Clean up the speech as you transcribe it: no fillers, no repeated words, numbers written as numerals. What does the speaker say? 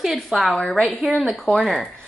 Orchid flower right here in the corner.